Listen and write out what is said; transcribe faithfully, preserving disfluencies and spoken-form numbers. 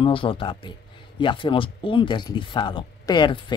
nos lo tape. Y hacemos un deslizado. Perfecto.